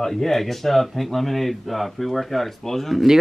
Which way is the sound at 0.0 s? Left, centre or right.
Centre.